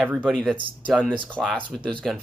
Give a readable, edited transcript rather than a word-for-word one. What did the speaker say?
Everybody that's done this class with those gun